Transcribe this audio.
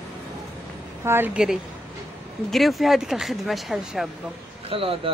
ها ال gris، ال gris وفي هذيك الخدمة شحال شابه. خل هذا.